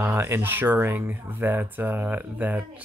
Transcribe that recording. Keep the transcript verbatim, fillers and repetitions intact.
Uh, ensuring that uh, that.